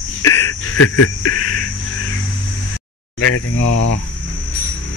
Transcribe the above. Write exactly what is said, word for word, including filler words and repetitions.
Leh tengok.